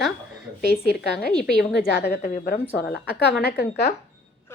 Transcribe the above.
பேசியிருக்காங்க. இப்போ இவங்க ஜாதகத்தை விவரம் சொல்லலாம். அக்கா வணக்கங்க்கா.